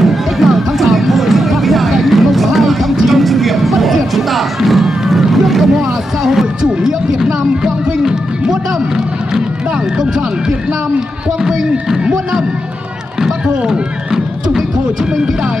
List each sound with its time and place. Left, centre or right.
0.0 s music: centre
3.1 s a sound: centre
4.1 s music: centre
6.6 s a sound: centre
7.2 s music: centre
13.7 s music: centre